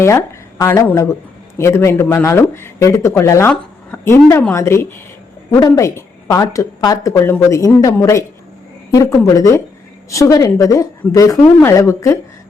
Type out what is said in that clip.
ஆன உணவு எது வேண்டுமானாலும் எடுத்துக்கொள்ளலாம். இந்த மாதிரி உடம்பை பார்த்து கொள்ளும் போது, இந்த முறை இருக்கும் பொழுது சுகர் என்பது வெகும் அளவுக்கு.